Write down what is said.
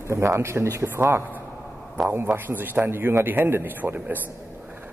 Sie haben ja anständig gefragt, warum waschen sich deine Jünger die Hände nicht vor dem Essen?